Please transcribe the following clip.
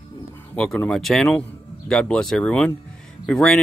Welcome to my channel. God bless everyone. We've ran